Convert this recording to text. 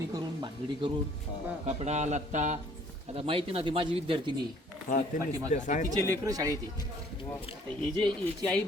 करून भानगडी करून कपडा लत्ता. आता माहिती ना, ती माझी विद्यार्थिनी आहे. पाठीमागं. तिचे लेकरं शाळेत आहे. आता हे जे याची आई.